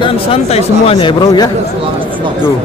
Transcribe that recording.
Dan santai semuanya ya bro ya. Tuh.